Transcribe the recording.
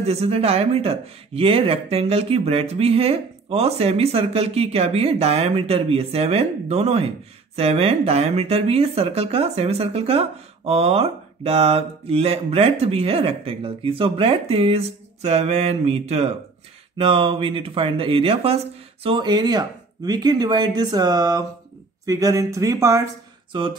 This is the diameter. ये rectangle की breadth भी है और सेमी सर्कल की क्या भी है, डायमीटर भी है। 7 दोनों है, 7 डायमीटर भी है सर्कल का, सेमी सर्कल का, और ब्रेड्थ भी है रेक्टेंगल की। So breadth is 7 meter. Now we need to find the area first. So area, we can divide this figure in 3 parts. So